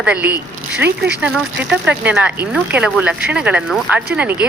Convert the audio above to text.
ಶ್ರೀಕೃಷ್ಣನು ಸ್ಥಿತಪ್ರಜ್ಞನ ಇನ್ನೂ ಕೆಲವು ಲಕ್ಷಣಗಳನ್ನು ಅರ್ಜುನನಿಗೆ.